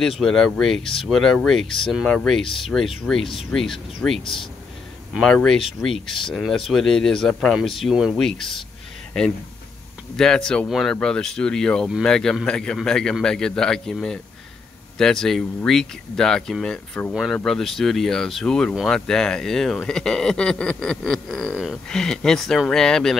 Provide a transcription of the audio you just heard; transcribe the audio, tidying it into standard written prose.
Is what I rakes in my race, race, race, reeks, reeks. My race reeks, and that's what it is, I promise you, in weeks. And that's a Warner Brothers Studio mega, mega, mega, mega document. That's a reek document for Warner Brothers Studios. Who would want that? Ew. It's the rabbit.